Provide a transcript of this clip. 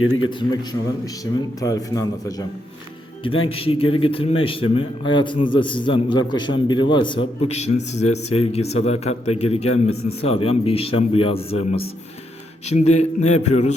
Geri getirmek için olan işlemin tarifini anlatacağım. Giden kişiyi geri getirme işlemi, hayatınızda sizden uzaklaşan biri varsa bu kişinin size sevgi, sadakatle geri gelmesini sağlayan bir işlem bu yazdığımız. Şimdi ne yapıyoruz?